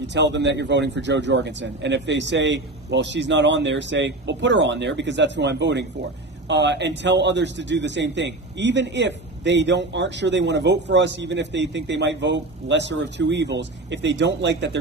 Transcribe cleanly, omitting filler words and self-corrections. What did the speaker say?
You tell them that you're voting for Jo Jorgensen. And if they say, well, she's not on there, say, well, put her on there because that's who I'm voting for. And tell others to do the same thing. Even if they aren't sure they want to vote for us, even if they think they might vote lesser of two evils, if they don't like that they're